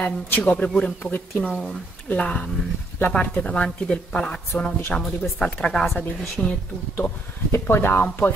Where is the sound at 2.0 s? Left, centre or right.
Centre.